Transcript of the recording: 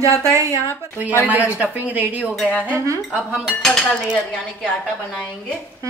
जाता है यहाँ पर। तो ये हमारा स्टफिंग रेडी हो गया है। अब हम ऊपर का लेयर यानी कि आटा बनाएंगे।